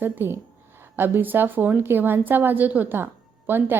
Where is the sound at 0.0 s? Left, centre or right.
Right.